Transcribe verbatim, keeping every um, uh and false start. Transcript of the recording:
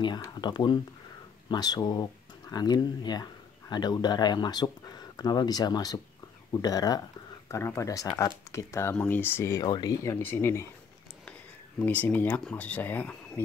Ya, ataupun masuk angin ya, ada udara yang masuk. Kenapa bisa masuk udara? Karena pada saat kita mengisi oli yang di sini nih, mengisi minyak maksud saya.